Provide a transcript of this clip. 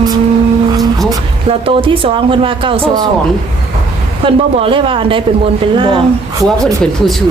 ม เอ้า แล้วโตที่สองเพิ่นว่า 92 92 เพิ่นบ่บอกเลยว่าอันใดเป็นบนเป็นล่าง บ่ ผัวเพิ่นเป็นผู้ซื้